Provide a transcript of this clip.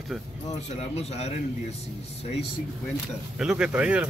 No, se la vamos a dar en 16.50. Es lo que traía.